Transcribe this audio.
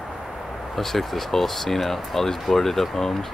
Let's check this whole scene out. All these boarded up homes.